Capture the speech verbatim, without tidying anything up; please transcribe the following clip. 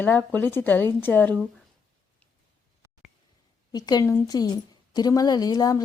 ఎలా కొలిచి తరించారు? ఇక్కడి నుంచి తిరుమల లీలామృ.